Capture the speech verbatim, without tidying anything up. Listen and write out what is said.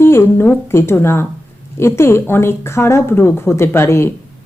দিয়ে নখ কেটো না, এতে অনেক খারাপ রোগ হতে পারে।